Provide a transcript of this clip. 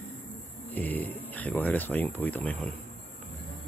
Y recoger eso ahí un poquito mejor.